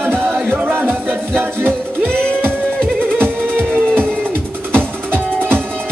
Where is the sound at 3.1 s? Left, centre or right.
Right.